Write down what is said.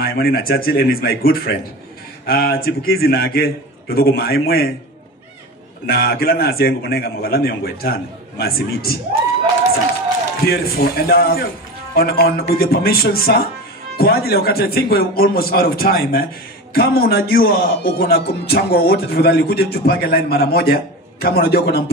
Ĩmwe nĩ na Churchill and is my good friend. Chipukizi nake tũthũkũmaa ĩmwe, na kĩla nasya ngũmũnenga mavala 50 ma simiti. Asante. Beautiful. And with your permission, sir, kwa ajili ya wakati, I think we're almost out of time, eh. Kama unajua uko na mchango wowote, tafadhali kuja tupange line mara moja. Kama unajua uko na